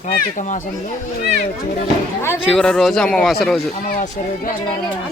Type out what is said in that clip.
కార్తీక మాసంలో చివరి రోజు అమావాస్య రోజు. అమావాస్య రోజు ఆదివారం.